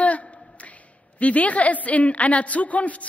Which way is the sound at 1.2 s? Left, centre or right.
Left.